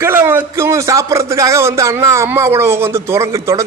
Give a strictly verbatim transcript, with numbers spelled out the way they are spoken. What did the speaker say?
மக்களுக்கும் சாப்பிட்றதுக்காக வந்து அண்ணா அம்மா உணவகம் வந்து தொடங்க தொடங்க.